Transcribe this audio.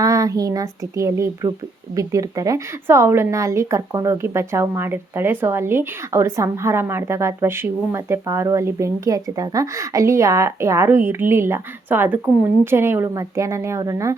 ಹೀನ ಸ್ಥಿತಿಯಲ್ಲಿ ಇಬ್ಬರು ಬಿದ್ದಿರ್ತಾರೆ. ಸೊ ಅವಳನ್ನು ಅಲ್ಲಿ ಕರ್ಕೊಂಡೋಗಿ ಬಚಾವ್ ಮಾಡಿರ್ತಾಳೆ. ಸೊ ಅಲ್ಲಿ ಅವರು ಸಂಹಾರ ಮಾಡಿದಾಗ ಅಥವಾ ಶಿವು ಮತ್ತು ಪಾರು ಅಲ್ಲಿ ಬೆಂಕಿ ಹಚ್ಚಿದಾಗ ಅಲ್ಲಿ ಯಾರೂ ಇರಲಿಲ್ಲ. ಸೊ ಅದಕ್ಕೂ ಮುಂಚೆನೇ ಇವಳು ಮಧ್ಯಾಹ್ನನೇ ಅವರನ್ನು.